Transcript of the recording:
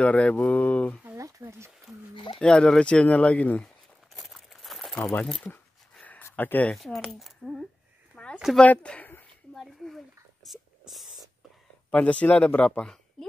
2000. Alah, 2000. Ya, ada recehnya lagi nih. Oh, banyak tuh. Oke. 2000. Cepat. 5000. Pancasila ada berapa?